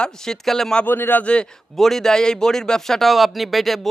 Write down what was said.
শীতকালে মা বোনেরা যে বড়ি দেয়, এই বড়ির ব্যবসাটাও আপনি বেটে।